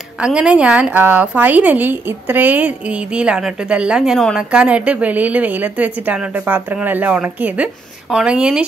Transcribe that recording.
അങ്ങനെ ഞാൻ ഫൈനലി ഇത്രയും രീതിയിലാണ് കേട്ടോ ഇതെല്ലാം ഞാൻ ഉണക്കാനായിട്ട് വെളിയിൽ വെയിലത്ത് വെച്ചിട്ടാണ് കേട്ടോ പാത്രങ്ങളെല്ലാം ഉണക്കിയത്. ഉണങ്ങിയതിന്.